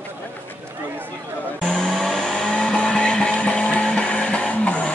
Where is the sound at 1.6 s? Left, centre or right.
Centre.